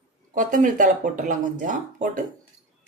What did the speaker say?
கொத்தமல்லி தழை போட்டுடலாம் கொஞ்சம் போட்டு.